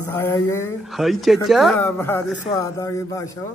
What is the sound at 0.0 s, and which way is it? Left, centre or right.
A woman's voice, centre.